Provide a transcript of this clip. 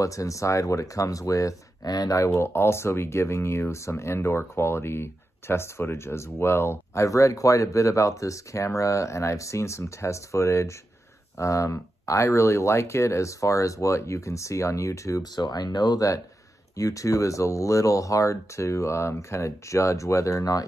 What's inside, what it comes with, and I will also be giving you some indoor quality test footage as well. I've read quite a bit about this camera and I've seen some test footage. I really like it as far as what you can see on YouTube. So I know that YouTube is a little hard to kind of judge whether or not